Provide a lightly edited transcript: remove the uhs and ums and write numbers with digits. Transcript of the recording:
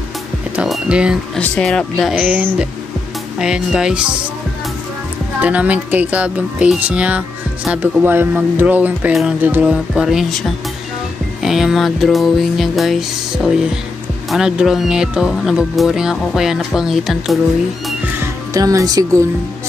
Ito, then set up the end. Ayan guys. Ito naman kay Cab yung page niya. Sabi ko ba yung mag-drawing pero nagdo-drawing pa rin siya. Ayan yung mga drawing niya guys. So yeah. Ano drawing niya ito? Nababoring ako kaya napangitan tuloy. Ito naman si Gon.